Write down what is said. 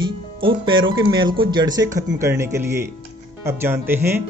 और पैरों के मैल को जड़ से खत्म करने के लिए। अब जानते हैं।